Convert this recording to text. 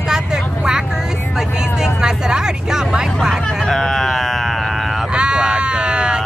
Got their quackers, like these things, and I said, I already got my quacker. Ah, the quacker.